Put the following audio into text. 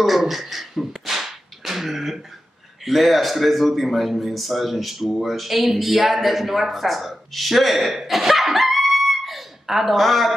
Lê as três últimas mensagens tuas enviadas no WhatsApp. Che! Adoro. Ah,